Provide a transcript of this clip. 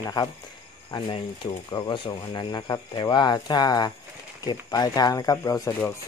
นะครับ อันไหนถูกเราก็ส่งอันนั้นนะครับ แต่ว่าถ้าเก็บปลายทางนะครับ เราสะดวก